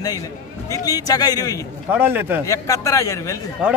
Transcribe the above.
नाही नाही, तिथली इच्छा काय रे? काढायला येतं. 71,000 रुपये.